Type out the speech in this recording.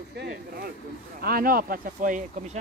Ah no, passa poi, cominciamo.